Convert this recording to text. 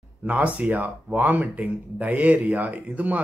Nausea, vomiting, diarrhoea இது.